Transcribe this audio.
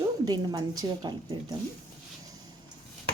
దీన్ని మంచిగా కలిపేద్దాం.